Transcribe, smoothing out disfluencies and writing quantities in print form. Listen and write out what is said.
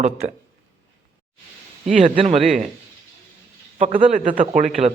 ನೋಡುತ್ತೆ. ಈ ಹದ್ದಿನ ಮರಿ ಪಕ್ಕದಲ್ಲಿದ್ದಂಥ ಕೋಳಿ ಕೇಳುತ್ತೆ.